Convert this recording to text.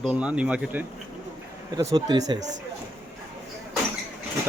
দোলনা নিউ মার্কেটে, এটা 36 সাইজ। এটা।